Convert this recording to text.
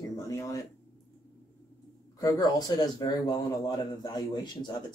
Your money on it. Kroger also does very well in a lot of evaluations of its